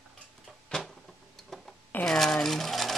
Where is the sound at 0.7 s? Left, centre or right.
Centre.